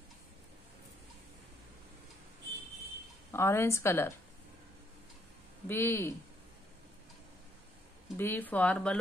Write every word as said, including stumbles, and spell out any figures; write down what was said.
Orange color. B. B for balloon.